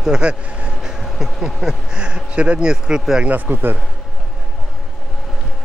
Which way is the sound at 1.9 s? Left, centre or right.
Centre.